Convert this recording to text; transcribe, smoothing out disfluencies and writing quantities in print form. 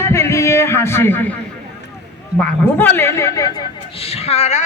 ফেলিয়ে হাসে। বাবু বলেন, সারা।